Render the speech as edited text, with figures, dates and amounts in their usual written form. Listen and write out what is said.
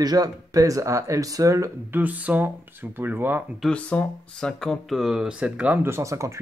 Déjà pèse à elle seule 200, si vous pouvez le voir, 257 grammes, 258.